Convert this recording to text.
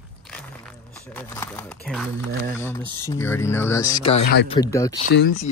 Cameraman on the scene. You already know that Sky High Productions.